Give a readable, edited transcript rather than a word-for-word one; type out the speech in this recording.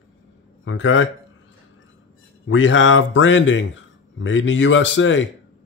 Okay. We have branding, made in the USA.